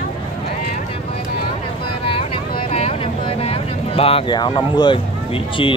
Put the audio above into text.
Ba cái áo 50 vị chi.